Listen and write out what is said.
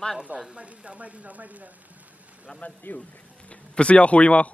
麦叮当，麦叮当，麦叮当。浪漫 Duke。不是要挥吗？